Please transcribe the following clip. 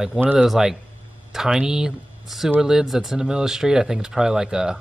Like one of those like tiny sewer lids that's in the middle of the street. I think it's probably like a